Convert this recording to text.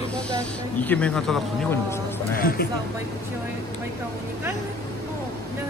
イケメンが叩くとニコニコしますかね。 Зал Байкал уникальный. Но для